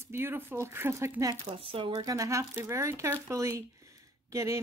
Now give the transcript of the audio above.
Beautiful acrylic necklace. So we're going to have to very carefully get in.